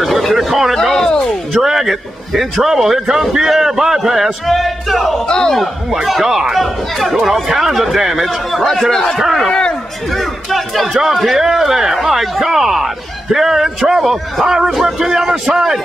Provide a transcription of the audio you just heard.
Whip to the corner goes Draggett in trouble. Here comes Pierre bypass. Oh my God. Doing all kinds of damage right to that sternum of Jean Pierre there. My God. Pierre in trouble. Irish whip to the other side.